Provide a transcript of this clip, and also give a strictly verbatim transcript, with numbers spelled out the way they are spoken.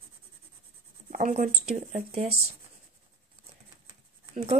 I'm going to do it like this. I'm going